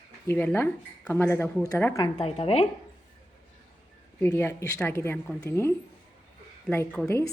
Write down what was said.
ಇವೆಲ್ಲ ಕಮಲದ ಹೂ ಥರ ಕಾಣ್ತಾ ಇದ್ದಾವೆ. ವಿಡಿಯೋ ಇಷ್ಟ ಆಗಿದೆ ಅಂದ್ಕೊತೀನಿ. ಲೈಕ್ ಕೊಡಿ.